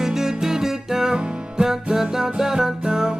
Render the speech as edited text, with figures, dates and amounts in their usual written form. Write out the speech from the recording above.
Down, down, down, down, down, down.